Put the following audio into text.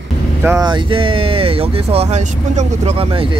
자, 이제 여기서 한 10분 정도 들어가면 이제